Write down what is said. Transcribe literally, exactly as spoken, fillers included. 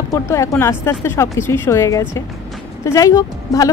করতো, এখন আস্তে আস্তে সব কিছুই সয়ে গেছে। তো যাই হোক, ভালো।